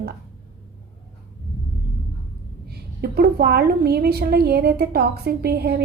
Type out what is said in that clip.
ఇప్పుడు వాళ్ళు మీ విషయంలో ఏదైతే టాక్సిక్ బిహేవియర్